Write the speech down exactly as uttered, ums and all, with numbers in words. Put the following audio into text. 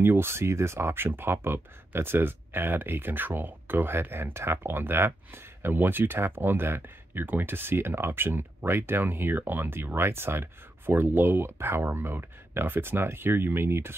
You will see this option pop up that says add a control. Go ahead and tap on that. And once you tap on that, you're going to see an option right down here on the right side for low power mode. Now, if it's not here, you may need to